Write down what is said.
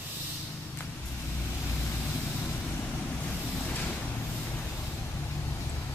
(no speech)